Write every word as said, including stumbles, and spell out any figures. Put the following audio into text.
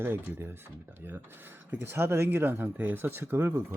연결되어 있습니다. 예, 그렇게 사 단 연결한 상태에서 체크 밸브를.